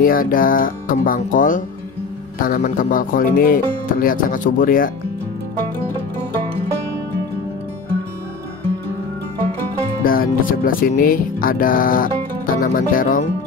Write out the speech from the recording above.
Ini ada kembang kol. Tanaman kembang kol ini terlihat sangat subur ya. Dan di sebelah sini ada tanaman terong.